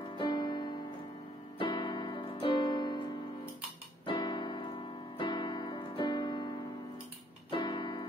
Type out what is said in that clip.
(no speech)